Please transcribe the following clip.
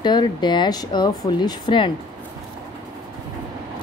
Dash a foolish friend.